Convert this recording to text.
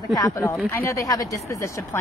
The Capitol. I know they have a disposition plan.